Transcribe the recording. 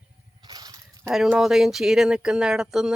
അരുണോദയം ചീര നിൽക്കുന്നിടത്തുനിന്ന്.